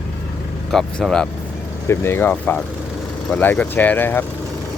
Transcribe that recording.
กับสำหรับคลิปนี้ก็ฝาก กดไลค์กดแชร์ด้วยครับ